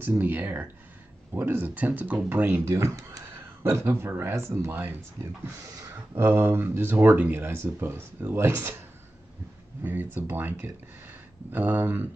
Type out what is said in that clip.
In the air. What is a tentacle brain doing with a Ferasan lion skin? Just hoarding it, I suppose. It likes, maybe it's a blanket.